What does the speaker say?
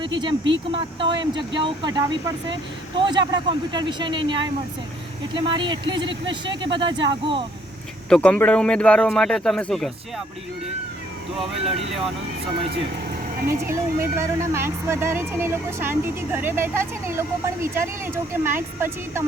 જેમ ભીખ માગતા હોય એમ જગ્યાઓ કઢાવવી પડશે, તો જ આપણા કોમ્પ્યુટર વિષયને ન્યાય મળશે. એટલે મારી એટલી જ રિક્વેસ્ટ છે કે બધા જાગો હવે. તો કમ્પ્યુટર ઉમેદવારો માટે તમે શું કહો? છે આપણી જોડે, તો હવે લડી લેવાનો સમય છે. અને જે લોકો ઉમેદવારોના માર્ક્સ વધારે છે ને એ લોકો શાંતિથી ઘરે બેઠા છે ને, એ લોકો પણ વિચારી લેજો કે માર્ક્સ પછી.